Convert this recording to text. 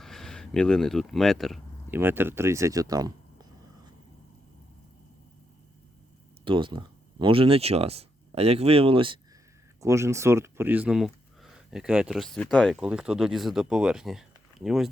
Мілини тут метр і метр 30 отам. Хто зна. Може, не час. А як виявилось, кожен сорт по-різному, яка розцвітає, коли хто долізе до поверхні. І ось.